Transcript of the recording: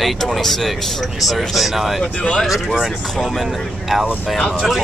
8:26 Thursday night. We're in Cullman, Alabama.